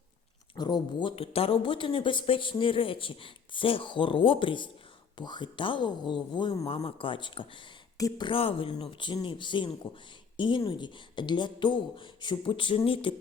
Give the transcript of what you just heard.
Роботу та робити небезпечні речі – це хоробрість, похитала головою мама качка. Ти правильно вчинив, синку. Іноді для того, щоб учинити